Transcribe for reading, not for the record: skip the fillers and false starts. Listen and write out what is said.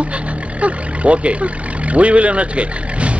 Okay, we will investigate.